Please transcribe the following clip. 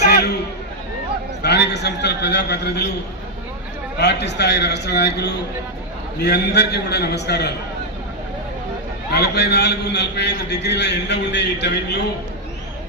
స్థానిక సంస్థల ప్రజాప్రతినిధులు, పార్టీ స్థాయి రాష్ట్ర నాయకులు, మీ అందరికీ కూడా నమస్కారాలు. 44-45 డిగ్రీల ఎండ ఉండే ఈ టైంలో.